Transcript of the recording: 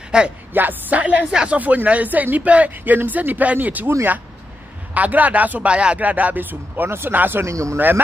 Ɛ ya silence asɔfoɔ nyinaa sɛ nipa yɛnim sɛ nipa ani eti wo nua Agradaa so baeɛ, Agradaa bɛsum ɔno nso na asɔ ne nnwom no ɛma.